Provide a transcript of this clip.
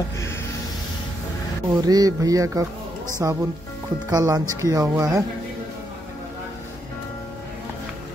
और ये भैया का साबुन खुद का लॉन्च किया हुआ है।